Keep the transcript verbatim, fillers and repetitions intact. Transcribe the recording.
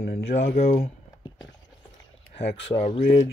Ninjago, Hacksaw Ridge.